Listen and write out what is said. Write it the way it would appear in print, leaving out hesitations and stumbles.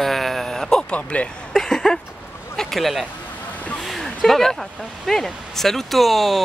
Oh, parbleu. Eccola lì. Ce l'abbiamo fatta. Bene. Saluto.